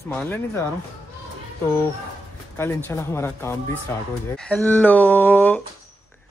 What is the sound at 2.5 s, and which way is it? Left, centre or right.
Speech, centre.